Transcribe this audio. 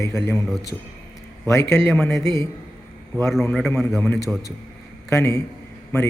వైకల్యం ఉండవచ్చు. వైకల్యం అనేది వారిలో ఉండటం మనం గమనించవచ్చు. కానీ మరి.